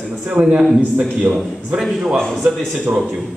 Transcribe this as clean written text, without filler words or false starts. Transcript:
Населення міста Києва. Зверніть увагу, за 10 років.